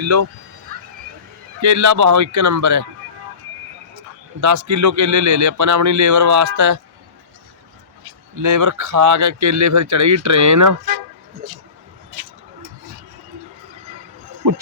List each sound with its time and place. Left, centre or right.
0.0 s speech: right
1.6 s speech: right
4.4 s speech: right
8.4 s speech: right